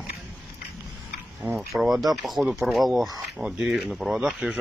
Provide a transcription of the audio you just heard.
Вот, провода, походу, порвало. Вот деревья на проводах лежат.